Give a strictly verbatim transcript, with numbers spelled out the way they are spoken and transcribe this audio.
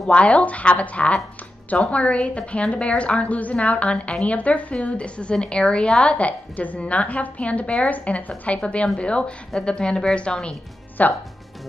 Wild habitat. Don't worry, the panda bears aren't losing out on any of their food. This is an area that does not have panda bears, and it's a type of bamboo that the panda bears don't eat. So.